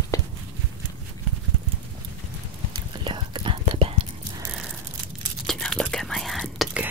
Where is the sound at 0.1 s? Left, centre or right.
Centre.